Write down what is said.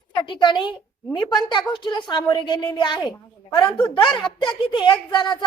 त्या ठिकाणी मी पण त्या गोष्टीला सामोरे गेलेली आहे, परंतु दर हप्त्यात तिथे एक जणाचा.